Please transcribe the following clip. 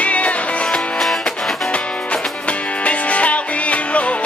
This is how we roll.